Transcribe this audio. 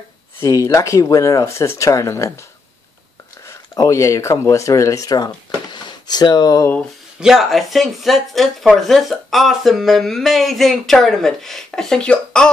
the lucky winner of this tournament. Oh yeah, your combo is really strong. So, yeah, I think that's it for this awesome, amazing tournament. I thank you all.